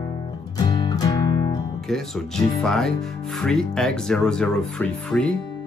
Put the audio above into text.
Okay, so G5, 3x0033.